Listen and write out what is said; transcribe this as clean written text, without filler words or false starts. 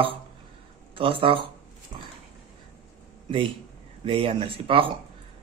Abajo. Todo hasta abajo. De ahí, ándale, sí, para abajo.